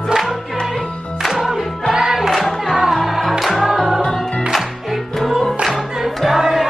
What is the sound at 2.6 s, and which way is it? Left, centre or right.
Music, centre.